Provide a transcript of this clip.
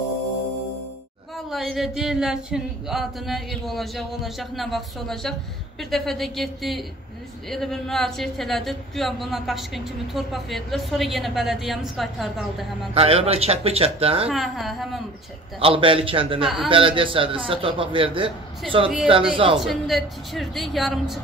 Vallahi elə deyirlər ki, adına ev olacaq, olacaq, nə vaxtsa olacaq. Bir dəfə də getdi, elə bir müraciət elədi, güya buna qaçqın kimi torpaq verdilər. Sonra yenə bələdiyyəmiz qaytardı, aldı həmən. Hə, elə belə kənd bu kənddən? Hə, həmən bu kənddən. Alıbəyli kəndindən bələdiyyə sədri sizə torpaq verdi, sonra tutdu əlinizə aldı. İçində tikirdi, yarımçıq.